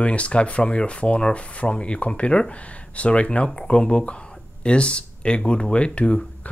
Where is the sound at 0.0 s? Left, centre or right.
Left.